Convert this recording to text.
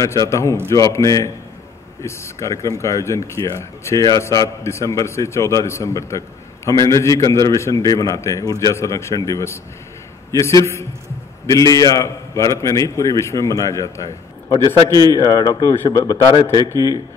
चाहता हूं जो आपने इस कार्यक्रम का आयोजन किया, 6 या 7 दिसंबर से 14 दिसंबर तक हम energy conservation day मनाते हैं, ऊर्जा संरक्षण दिवस। ये सिर्फ दिल्ली या भारत में नहीं, पूरे विश्व में मनाया जाता है। और जैसा कि डॉक्टर विषय बता रहे थे कि